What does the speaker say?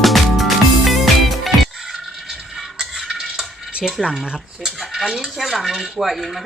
เชฟหลังนะครับ เชฟวันนี้เชฟหลังลงครัวเองนะ